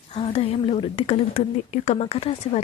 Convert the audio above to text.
ఆదాయంలో వృద్ధి కలుగుతుంది. ఈ యొక్క మకర రాశి వారి.